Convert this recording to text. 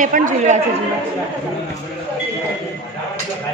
એ પણ ઝૂલવા છે, ઝૂલવા.